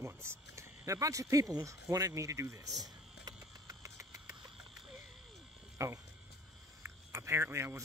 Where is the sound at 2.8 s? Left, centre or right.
Right.